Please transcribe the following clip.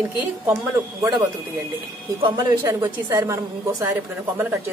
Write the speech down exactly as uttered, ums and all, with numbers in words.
దీనికి కొమ్మలు కూడా బతుకుతాయండి. ఈ కొమ్మల విషయానికి వచ్చి ఈసారి మనం ఇంకోసారి ఎప్పుడైనా కొమ్మలు కట్